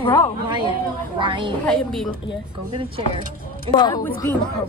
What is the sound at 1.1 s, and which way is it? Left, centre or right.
Speech, centre.